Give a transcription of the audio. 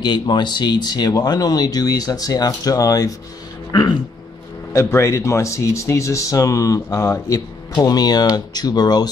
My seeds here. What I normally do is, let's say after I've abraded my seeds, these are some Ipomea tuberosa.